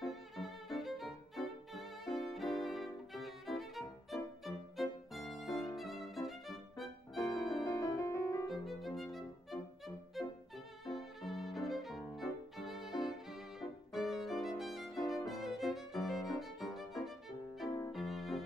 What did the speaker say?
(no speech)